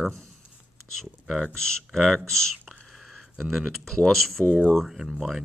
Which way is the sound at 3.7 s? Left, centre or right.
Centre.